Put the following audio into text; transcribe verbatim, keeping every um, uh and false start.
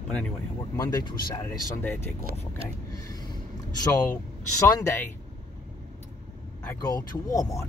But anyway, I work Monday through Saturday. Sunday I take off, okay? So Sunday, I go to Walmart.